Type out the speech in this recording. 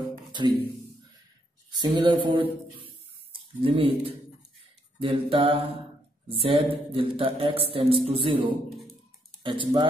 3. Similar for limit delta z delta x tends to 0, h bar.